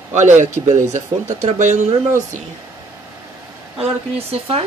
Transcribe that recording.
Olha aí que beleza, a fonte tá trabalhando normalzinho. Agora o que você faz?